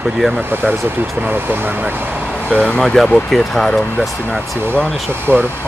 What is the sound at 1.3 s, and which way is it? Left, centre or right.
Speech, right.